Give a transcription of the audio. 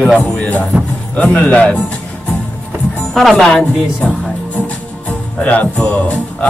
أخويا لهنا غير من اللعب. راه ما عنديش أخي. العب.